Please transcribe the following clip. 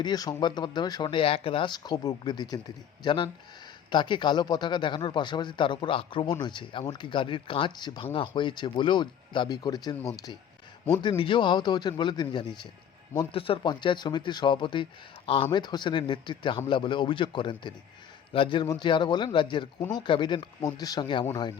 বেরিয়ে সংবাদ মাধ্যমের সামনে এক রাশ ক্ষোভ উগড়ে দিয়েছেন তিনি। জানান, তাকে কালো পতাকা দেখানোর পাশাপাশি তার উপর আক্রমণ হয়েছে, এমনকি গাড়ির কাঁচ ভাঙা হয়েছে বলেও দাবি করেছেন মন্ত্রী। মন্ত্রী নিজেও আহত হয়েছেন বলে তিনি জানিয়েছেন। মন্তেশ্বর পঞ্চায়েত সমিতির সভাপতি আহমেদ হোসেনের নেতৃত্বে হামলা বলে অভিযোগ করেন তিনি। রাজ্যের মন্ত্রী আরও বলেন, রাজ্যের কোনো ক্যাবিনেট মন্ত্রীর সঙ্গে এমন হয়নি।